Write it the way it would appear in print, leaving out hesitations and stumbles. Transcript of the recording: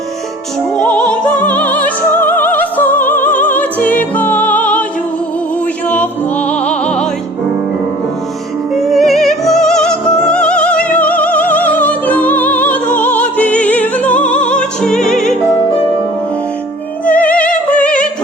Чом так часто тікаю я в гай і блукаю одна до півночі, не.